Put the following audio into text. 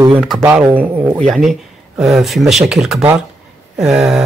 ديون كبار ويعني في مشاكل كبار.